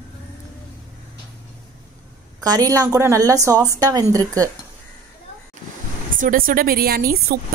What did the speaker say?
கறிலாம் கூட நல்லா சாஃப்டாக வெந்திருக்கு. சுட சுட பிரியாணி சூப்பர்.